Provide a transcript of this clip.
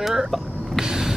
Fuck.